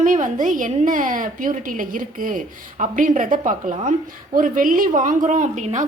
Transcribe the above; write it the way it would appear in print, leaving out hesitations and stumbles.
வந்து என்ன பியூரிட்டியில் இருக்குது அப்படின்றத பார்க்கலாம். ஒரு வெள்ளி வாங்குகிறோம் அப்படின்னா.